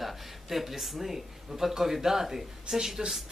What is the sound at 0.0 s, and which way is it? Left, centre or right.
Speech, centre.